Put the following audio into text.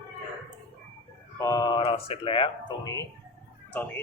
พอเราเสร็จแล้วตรงนี้